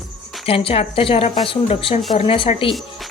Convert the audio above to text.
त्यांच्या अत्याचारापासून रक्षण करण्यासाठी.